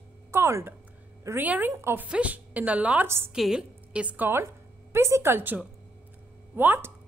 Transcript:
Called? Rearing of fish in a large scale is called pisciculture. What